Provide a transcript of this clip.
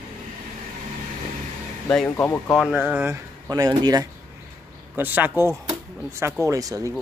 Đây cũng có một con, con này con gì đây? Con Saco. Con Saco này sửa dịch vụ.